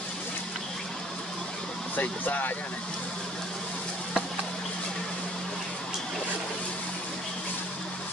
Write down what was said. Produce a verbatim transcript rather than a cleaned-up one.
Xây xa nhá này.